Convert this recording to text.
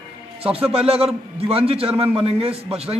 सबसे पहले अगर दीवान जी चेयरमैन बनेंगे इस बछराई।